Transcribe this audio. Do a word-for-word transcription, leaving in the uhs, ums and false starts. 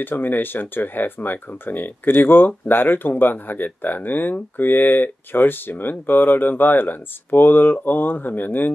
Determination to have my company. 그리고 나를 동반하겠다는 그의 결심은 bordered on violence. Border on 하면은.